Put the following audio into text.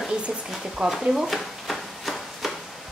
Iseckajte koprivu.